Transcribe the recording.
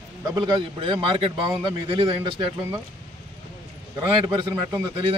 డబ్బులు కాదు. ఇప్పుడు ఏ మార్కెట్ బాగుందా మీకు తెలియదా? ఇండస్ట్రీ ఎట్లుందో, గ్రానైట్ పరిశ్రమ ఎట్లుందో తెలియదు.